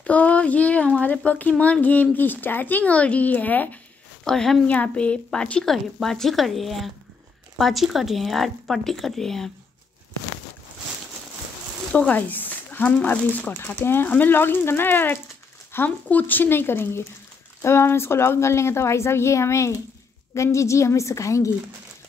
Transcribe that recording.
तो ये हमारे पोकेमॉन गेम की स्टार्टिंग हो रही है और हम यहाँ पे पार्टी कर रहे हैं, पार्टी कर रहे हैं यार, पार्टी कर रहे हैं। तो गाइस हम अभी इसको उठाते हैं, हमें लॉगिन करना है डायरेक्ट, हम कुछ नहीं करेंगे। तब हम इसको लॉगिन कर लेंगे तो भाई साहब ये हमें गंजी जी हमें सिखाएंगे।